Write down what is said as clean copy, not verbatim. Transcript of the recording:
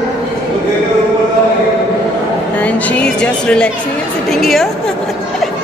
And she is just relaxing and sitting here.